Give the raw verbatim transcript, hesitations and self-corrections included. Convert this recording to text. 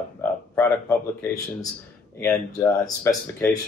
uh, product publications and uh, specifications.